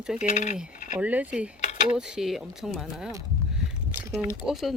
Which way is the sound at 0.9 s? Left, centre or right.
Centre.